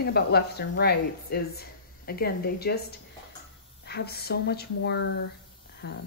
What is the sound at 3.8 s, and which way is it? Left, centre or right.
A woman's voice, left.